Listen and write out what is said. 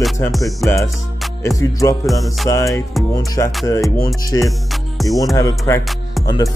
Tempered glass. If you drop it on the side, it won't shatter, it won't chip, it won't have a crack on the